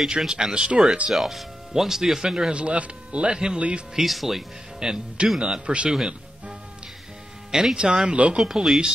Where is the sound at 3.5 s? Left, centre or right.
Right.